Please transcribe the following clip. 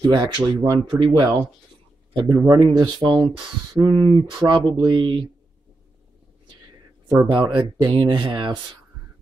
To actually run pretty well. I've been running this phone probably for about a day and a half.